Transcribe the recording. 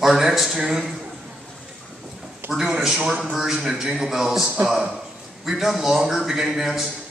Our next tune, we're doing a shortened version of Jingle Bells. We've done longer beginning bands.